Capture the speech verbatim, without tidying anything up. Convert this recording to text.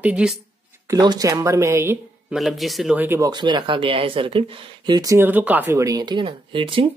जिस close chamber में है ये, मतलब जिस लोहे के बॉक्स में रखा गया है circuit, heat sink तो काफी बड़ी है, ठीक है ना, हीट सिंक।